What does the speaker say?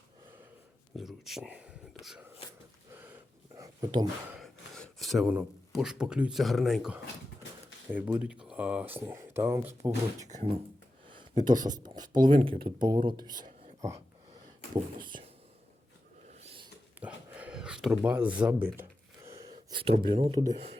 Зручні дуже. Потім все воно пошпаклюється гарненько. І будуть класні. Там з поворотики. Ну, не то, що з половинки, тут поворот і все. А повністю. Да. Штроба забита. Вштроблено туди.